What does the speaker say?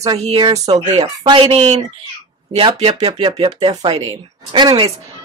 Are here, so they are fighting. Yep, they're fighting. Anyways,